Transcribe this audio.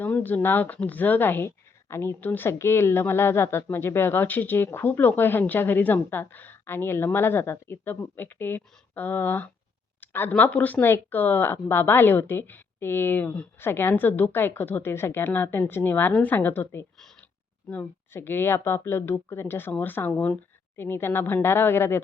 एकदम जुना जग आहे आणि इथून सगळे यल्लमाला जातात. म्हणजे बेळगावचे जे खूप लोक ह्यांच्या घरी जमतात आणि यल्लमाला जातात. इथं एकटे आदमापुरुषनं एक बाबा आले होते. ते सगळ्यांचं दुःख ऐकत होते, सगळ्यांना त्यांचे निवारण सांगत होते. सगळे आपापलं दुःख त्यांच्यासमोर सांगून त्यांनी त्यांना भंडारा वगैरे देत.